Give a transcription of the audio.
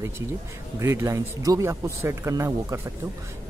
चीज़ें, grid lines, जो भी आपको सेट करना है वो कर सकते हो।